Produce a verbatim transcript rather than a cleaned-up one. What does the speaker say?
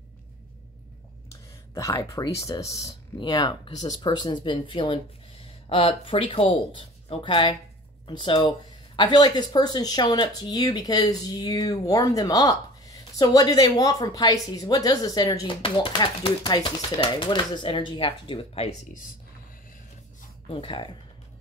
The High Priestess. Yeah, because this person's been feeling uh, pretty cold, okay? And so I feel like this person's showing up to you because you warmed them up. So what do they want from Pisces? What does this energy have to do with Pisces today? What does this energy have to do with Pisces? Okay.